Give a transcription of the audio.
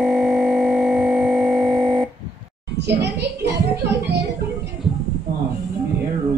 Should I make camera for this? Oh, the arrow.